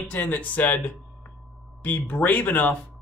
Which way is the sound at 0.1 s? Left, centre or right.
Left.